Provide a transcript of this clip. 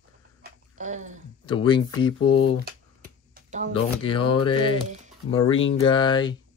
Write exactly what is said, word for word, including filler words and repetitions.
Uh, The Winged People, Don Don Quixote, Marine Guy.